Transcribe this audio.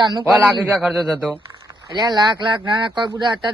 1 લાખ રૂપિયા ખર્ચો થતો. એટલે લાખ લાખ ના કોઈ બુડા અત્યારે.